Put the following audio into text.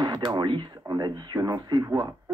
Candidat en lice en additionnant ses voix.